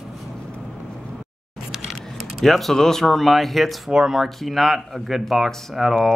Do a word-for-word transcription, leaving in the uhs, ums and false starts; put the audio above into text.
Yep, so those were my hits for Marquee. Not a good box at all.